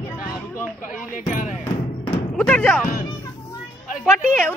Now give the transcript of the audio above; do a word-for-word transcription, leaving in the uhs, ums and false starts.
रुको, हम ये लेके आ रहे हैं। उधर जाओ, पटी है।